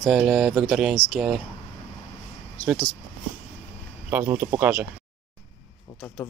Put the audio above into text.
Fele wegetariańskie. W sumie to zaraz mu to pokażę. O tak to.